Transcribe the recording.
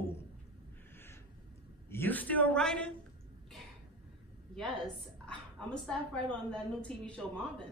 You still writing? Yes, I'm a staff writer on that new TV show, Marvin.